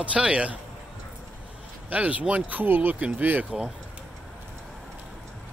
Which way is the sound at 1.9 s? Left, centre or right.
Right.